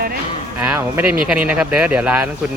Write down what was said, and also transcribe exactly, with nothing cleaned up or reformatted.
อ้าวไม่ได้มีแค่นี้นะครับเด้อเดี๋ยวร้านคุณ